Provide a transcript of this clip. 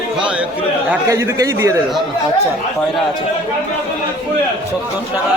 হ্যাঁ, 1 kilo. 1 KG 2 KG দিয়ে দেবে। আচ্ছা, খয়রা আছে 70 টাকা।